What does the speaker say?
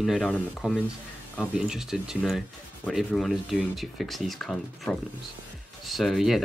Know down in the comments. I'll be interested to know what everyone is doing to fix these kind of problems. So yeah,